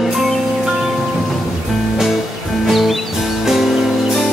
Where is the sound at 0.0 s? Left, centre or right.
Centre.